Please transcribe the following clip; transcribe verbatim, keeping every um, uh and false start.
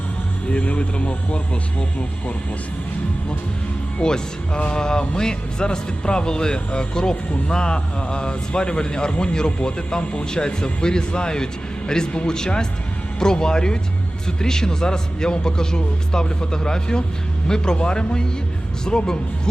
І не витримав корпус, лопнув корпус. Ось, а, ми зараз відправили е, коробку на а, зварювальні аргонні роботи. Там, виходить, вирізають різьбову часть, проварюють цю тріщину. Зараз я вам покажу, вставлю фотографію. Ми проваримо її, зробимо.